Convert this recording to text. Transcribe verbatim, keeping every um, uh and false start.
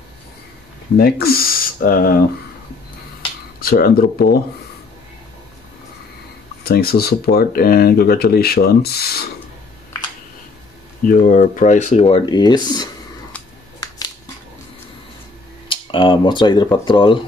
Next, uh, Sir Andrew Po. Thanks for support and congratulations. Your prize reward is uh, Monster Rider Patrol.